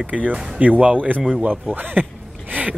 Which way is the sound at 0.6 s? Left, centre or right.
Right.